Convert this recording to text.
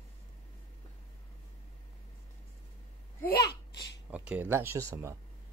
Latch. OK，latch 是什么？